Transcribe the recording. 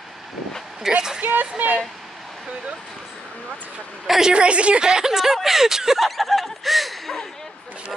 Excuse me. Are you raising your hand?